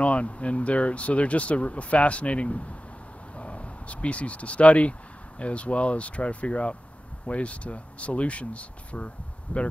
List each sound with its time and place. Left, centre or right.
0.0 s speech: left